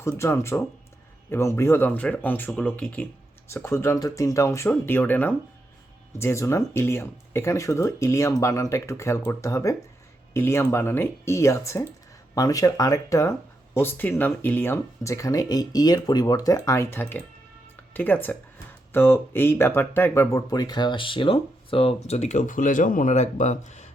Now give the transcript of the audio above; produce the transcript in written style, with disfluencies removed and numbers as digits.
ক্ষুদ্রান্ত্র এবং বৃহদন্ত্রের অংশগুলো কি কি? সো ক্ষুদ্রান্ত্রের তিনটা অংশ, ডিওডেনাম, জেজুনাম, ইলিয়াম। এখানে শুধু ইলিয়াম বানানটা একটু খেয়াল করতে হবে। ইলিয়াম বানানে ই আছে। মানুষের আরেকটা অস্থির নাম ইলিয়াম, যেখানে এই ই এর পরিবর্তে আই থাকে, ঠিক আছে? তো এই ব্যাপারটা একবার বোর্ড পরীক্ষায় আসছিল, তো যদি কেউ ভুলে যাও মনে রাখবা।